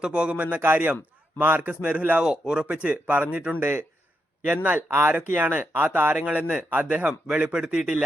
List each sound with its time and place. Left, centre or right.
0.0 s speech: centre
0.6 s speech: right
6.2 s a man's voice: centre